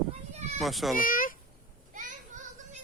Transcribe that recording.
Maşallah.